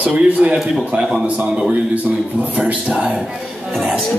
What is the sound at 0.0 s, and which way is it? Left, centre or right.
A man's voice, right.